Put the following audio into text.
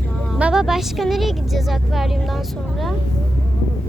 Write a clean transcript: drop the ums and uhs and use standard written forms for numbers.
Baba, başka nereye gideceğiz akvaryumdan sonra?